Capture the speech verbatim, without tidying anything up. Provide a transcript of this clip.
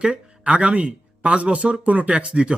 আগামী পাঁচ বছর কোনো ট্যাক্স দিতে।